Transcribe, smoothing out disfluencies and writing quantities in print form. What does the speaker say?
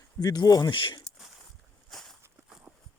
Від вогнища.